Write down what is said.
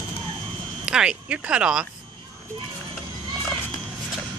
All right, you're cut off.